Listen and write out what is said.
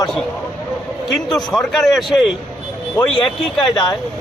কিন্তু সরকারে এসে ওই একই কায়দায়।